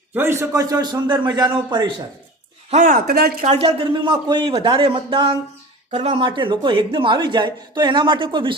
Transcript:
જોઈ શકો છો સુંદર મજાનો પરિસર. હા, કદાચ કાળઝાળ ગરમીમાં કોઈ વધારે મતદાન કરવા માટે લોકો એકદમ આવી જાય તો એના માટે કોઈ.